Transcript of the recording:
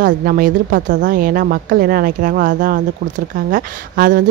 அது நம்ம எதிர்பார்த்தது தான். ஏன்னா மக்கள் என்ன நினைக்கிறாங்களோ அதான் வந்து கொடுத்துருக்காங்க. அது வந்து.